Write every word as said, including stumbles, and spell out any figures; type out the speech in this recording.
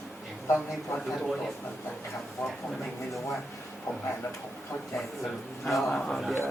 ต้องให้พระท่านตรวจมาจากคำเพราะผมเองไม่รู้ว่า ผมอ่านแล้วผมเข้าใจสรุปย่อ เอาเอาเดี๋ยว